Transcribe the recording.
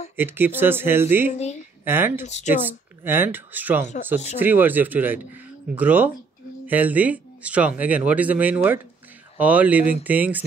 It keeps us healthy and strong. And strong. So three words you have to write. Grow, healthy, strong. Again, what is the main word? All living things.